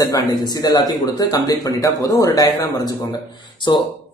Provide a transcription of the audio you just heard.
Advantages, இது எல்லாத்தையும் கொடுத்து கம்ப்ளீட் பண்ணிட்டா போதும். ஒரு டயக்ராம் வரைஞ்சுக்கோங்க. ஸோ.